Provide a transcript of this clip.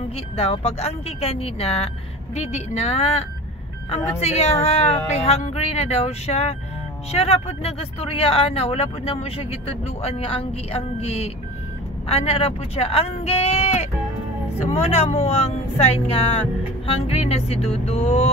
Anggi daw. Pag anggi kanina, didi na. Ambot sa iya ha, kay hungry na daw siya. Siya ra pud nagastorya ana, wala pud na mo siya gitudluan nga anggi-anggi. Ana ra pud siya, anggi. So mo na mo ang sign nga hungry na si Dudu.